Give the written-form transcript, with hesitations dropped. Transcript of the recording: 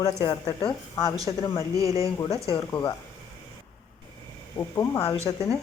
കൂടെ ചേർത്തിട്ട് ആവശ്യത്തിന് മല്ലിയിലയും കൂടെ ചേർക്കുക. ഉപ്പും ആവശ്യത്തിന്.